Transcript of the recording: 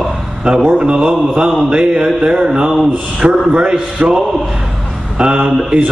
Working along with Alan Day out there, and Alan's curtain very strong, and he's